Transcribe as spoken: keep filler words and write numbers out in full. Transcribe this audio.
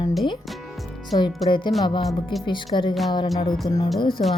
అండి. సో ఇప్పుడైతే మా బాబుకి ఫిష్ కర్రీ కావాలని అడుగుతున్నాడు. సో.